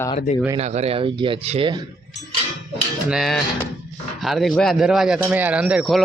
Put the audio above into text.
હાર્દિકભાઈના ઘરે આવી ગયા છે અને હાર્દિકભાઈ, આ દરવાજા તમે યાર અંદર ખોલો.